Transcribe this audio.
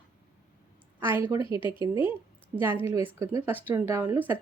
Oil కూడా heat ఎక్కింది. జాంగ్రీలు వేసుకుంటుంది. ఫస్ట్ 2 రౌండ్లు.